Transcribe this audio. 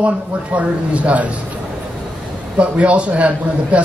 One worked harder than these guys. But we also had one of the best.